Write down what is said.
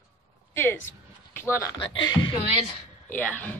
There's blood on it. Good. Yeah.